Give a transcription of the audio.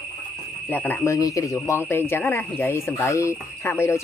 លក្ខណៈមើលងាយកិត្តិយសបងពេកអញ្ចឹងណានិយាយសម្ដីហាក់បីដូច។